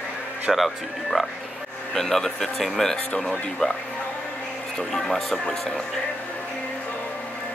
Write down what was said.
Shout out to you, D-Rock. Been another 15 minutes, still no D-Rock. Still eating my Subway sandwich.